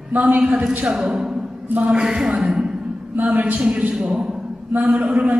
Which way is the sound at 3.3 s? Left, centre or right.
Right.